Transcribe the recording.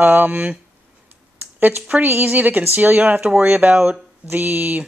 It's pretty easy to conceal. You don't have to worry about the